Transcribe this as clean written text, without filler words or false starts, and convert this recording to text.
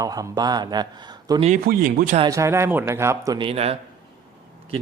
อัลฮัมบ้านะ ตัวนี้ผู้หญิงผู้ชายใช้ได้หมดนะครับ ตัวนี้นะ